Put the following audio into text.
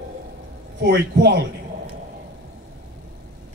for equality.